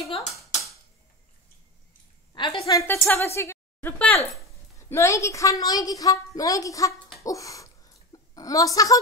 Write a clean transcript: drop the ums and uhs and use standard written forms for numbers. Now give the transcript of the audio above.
ଆଉ ଗୋଟେ ଶାନ୍ତ ଛୁଆ ବସିକି। ରୂପାଲ, ନଇଁକି ଖା, ନଇଁକି ଖା, ନଇଁକି ଖା। ଉଫ୍, ମଶା ଖାଉ।